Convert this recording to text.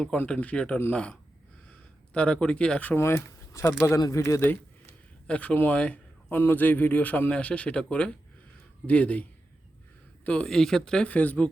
Content creator না। তারা করি কি, একসময় ছাদ বাগানের ভিডিও দেই, এক সময় অন্য যেই ভিডিও সামনে আসে সেটা করে দিয়ে দেই। তো এই ক্ষেত্রে ফেসবুক।